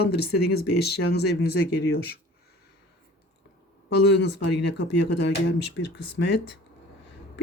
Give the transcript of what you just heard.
İstediğiniz bir eşyanız evinize geliyor. Balığınız var, yine kapıya kadar gelmiş bir kısmet.